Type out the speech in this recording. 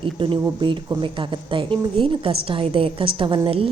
ಇಟ್ಟು ನೀವು ಬೇಡ್ಕೊಬೇಕಾಗತ್ತೆ. ನಿಮಗೇನು ಕಷ್ಟ ಇದೆ, ಕಷ್ಟವನ್ನೆಲ್ಲ.